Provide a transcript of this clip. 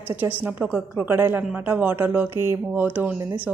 చేస్తున్నప్పుడు ఒక క్రొకడైల్ అనమాట వాటర్లోకి మూవ్ అవుతూ ఉండింది. సో